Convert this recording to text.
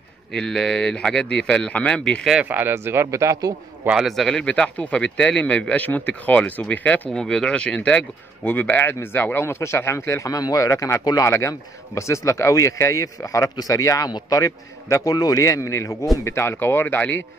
الحاجات دي. فالحمام بيخاف على الصغار بتاعته وعلى الزغاليل بتاعته، فبالتالي ما بيبقاش منتج خالص، وبيخاف وما بيضيعش إنتاج، وبيبقى قاعد متزعول. أول ما تخش على الحمام تلاقي الحمام راكن على كله على جنب، باصص لك قوي، خايف، حركته سريعة، مضطرب. ده كله ليه؟ من الهجوم بتاع القوارض عليه.